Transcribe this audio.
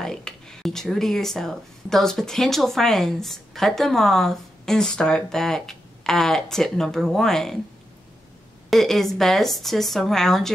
Like, be true to yourself. Those potential friends, cut them off and start back at tip number 1. It is best to surround